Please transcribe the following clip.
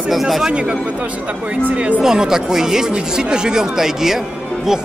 Название как бы тоже такое интересное. Ну, оно такое есть. Мы действительно живем в тайге, в.